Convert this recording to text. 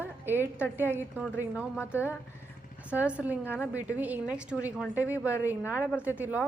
8:30 ಆಗಿತ್ತು ನೋಡ್ರಿ. ಈಗ ನಾವು ಮತ್ತು ಸಹಸ್ರಲಿಂಗನ ಬಿಟ್ವಿ. ಈಗ ನೆಕ್ಸ್ಟ್ ಊರಿಗೆ ಹೊಂಟೇವಿ. ಬರ್ರಿ, ಈಗ ನಾಳೆ ಬರ್ತೈತಿ ಲಾಗ್.